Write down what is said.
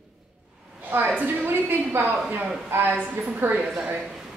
All right, so Jimmy, what do you think about, as you're from Korea, is that right?